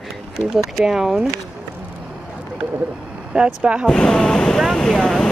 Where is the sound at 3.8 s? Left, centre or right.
Centre.